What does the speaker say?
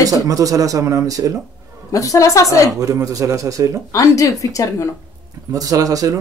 130 ምናምን ስዕል ነው። 130 ስዕል። ወደ 130 ስዕል ነው። አንድ picture ነው የሆነው። 130 ስዕል።